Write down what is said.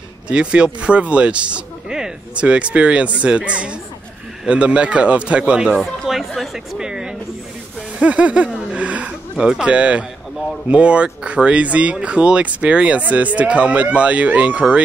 Do you feel privileged to experience it in the Mecca of Taekwondo? Priceless experience. Okay. More crazy, cool experiences to come with Mayu in Korea.